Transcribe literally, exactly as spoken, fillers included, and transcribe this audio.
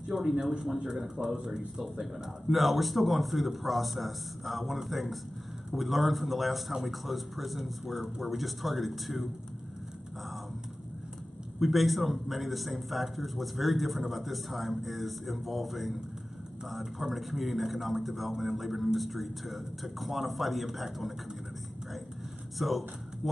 Do you already know which ones you're gonna close, or are you still thinking about it? No, we're still going through the process. Uh, one of the things we learned from the last time we closed prisons where, where we just targeted two. Um, we based it on many of the same factors. What's very different about this time is involving uh, Department of Community and Economic Development and Labor and Industry to, to quantify the impact on the community, right? So.